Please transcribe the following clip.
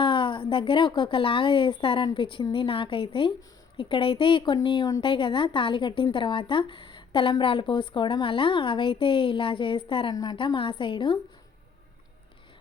దగ్గర ఒక్కొక్కలాగా చేస్తారనిపించింది నాకైతే. ఇక్కడైతే కొన్ని ఉంటాయి కదా తాళి కట్టిన తర్వాత తలంబ్రాలు పోసుకోవడం, అలా అవైతే ఇలా చేస్తారనమాట మా సైడు.